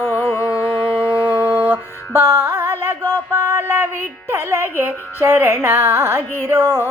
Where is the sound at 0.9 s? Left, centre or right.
Right.